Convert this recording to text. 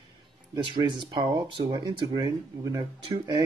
Let's raise this power up. So we're integrating, we're going to have 2x.